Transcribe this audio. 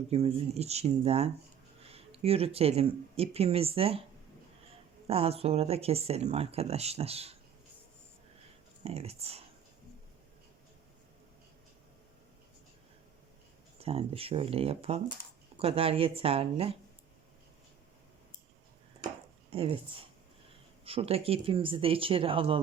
Örgümüzün içinden yürütelim ipimizi. Daha sonra da keselim arkadaşlar. Evet. Bir tane de şöyle yapalım. Bu kadar yeterli. Evet. Şuradaki ipimizi de içeri alalım.